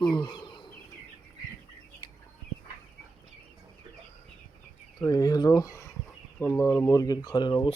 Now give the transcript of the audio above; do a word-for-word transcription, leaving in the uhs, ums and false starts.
তো এই হলো আমার মুরগির ঘরের অবস্থা।